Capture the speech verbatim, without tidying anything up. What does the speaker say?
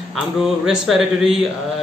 हाम्रो रेस्पिरेटरी।